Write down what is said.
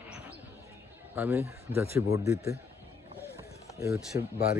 আমি যাচ্ছি ভোট দিতে। এ হচ্ছে বাড়ি।